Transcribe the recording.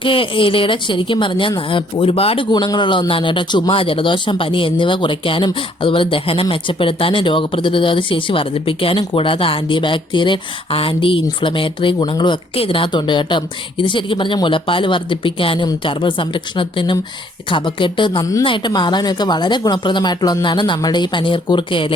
ഇലയുടെ ശരിക്കും പറഞ്ഞാൽ ഒരുപാട് ഗുണങ്ങളുള്ള ഒന്നാണ് കേട്ടോ. ചുമ, ജലദോഷം, പനി എന്നിവ കുറയ്ക്കാനും അതുപോലെ ദഹനം മെച്ചപ്പെടുത്താനും രോഗപ്രതിരോധ ശേഷി വർദ്ധിപ്പിക്കാനും കൂടാതെ anti bacterial, anti inflammatory ഗുണങ്ങളും ഒക്കെ ഇതിനകത്തുണ്ട് കേട്ടോ. ഇത് ശരിക്കും പറഞ്ഞാൽ മുലപ്പാൽ വർദ്ധിപ്പിക്കാനും ചർമ്മ സംരക്ഷണത്തിനും കഫക്കെട്ട് നന്നായിട്ട് മാറാനും ഒക്കെ വളരെ ഗുണപ്രദമായിട്ടുള്ള ഒന്നാണ് നമ്മളുടെ ഈ പനീർ കൂർക്ക ഇല.